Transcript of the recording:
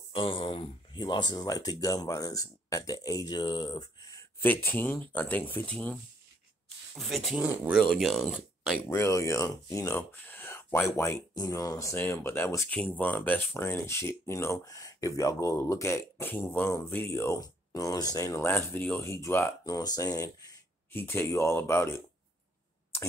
He lost his life to gun violence at the age of 15, I think 15. 15, real young, like real young, you know, white, you know what I'm saying? But that was King Von best friend and shit, you know. If y'all go look at King Von video, you know what I'm saying? The last video he dropped, you know what I'm saying? He tell you all about it.